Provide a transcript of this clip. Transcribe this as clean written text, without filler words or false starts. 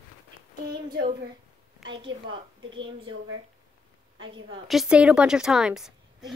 Game's over. I give up. The game's over. I give up. Just say it a bunch of times.